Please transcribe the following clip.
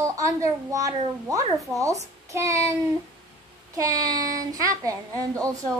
Underwater waterfalls can happen, and also.